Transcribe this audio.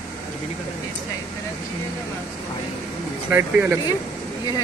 इस साइड पे रख दीजिएगा, फ्राइड पे अलग से। ये है।